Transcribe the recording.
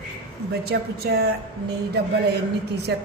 బచ్చా పుచ్చా నెయ్యి డబ్బాలు అవన్నీ తీసేస్తాను.